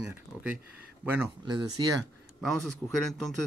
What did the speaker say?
Ok, bueno, les decía, vamos a escoger entonces.